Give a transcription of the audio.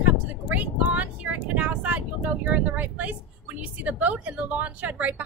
Come to the great lawn here at Canalside. You'll know you're in the right place when you see the boat in the lawn shed right behind.